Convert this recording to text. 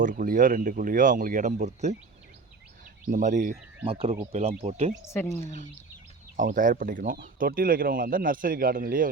ஒரு குழியோ ரெண்டு குழியோ அவங்களுக்கு இடம் பொறுத்து இந்த மாதிரி மக்கிற குப்பையெல்லாம் போட்டு சரிங்க. அவங்க தயார் பண்ணிக்கணும். தொட்டியில் வைக்கிறவங்களா இருந்தால் நர்சரி கார்டன்லேயே.